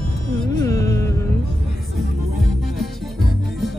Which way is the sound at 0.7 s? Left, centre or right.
Centre.